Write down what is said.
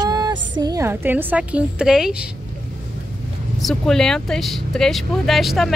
Ah, sim, ó. Tem no saquinho 3 suculentas, 3 por 10 também.